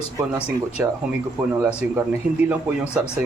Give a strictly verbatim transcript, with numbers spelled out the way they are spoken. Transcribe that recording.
Po ng singkutsa, humigop po ng lasa yung karne. Hindi lang po yung sarsa.